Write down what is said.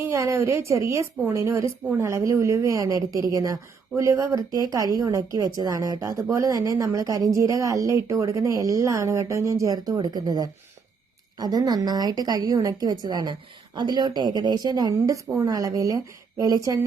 ഞാൻ ഒരു ചെറിയ സ്പൂണിന് ഒരു സ്പൂൺ അളവിൽ ഉലുവയാണ് എടുത്തിരിക്കുന്നത്. ഉലുവ വൃത്തിയായി കഴുകി ഉണക്കി വെച്ചതാണ് കേട്ടോ. അതുപോലെ തന്നെ നമ്മൾ കരിഞ്ജീരകം അല്ല ഇട്ട് കൊടുക്കുന്ന എള്ളാണ് കേട്ടോ ഞാൻ ചേർത്ത് കൊടുക്കുന്നത്. അത് നന്നായിട്ട് കഴുകി ഉണക്കി വെച്ചതാണ്. അതിലോട്ട് ഏകദേശം 2 സ്പൂൺ അളവിൽ വെളിച്ചെണ്ണ.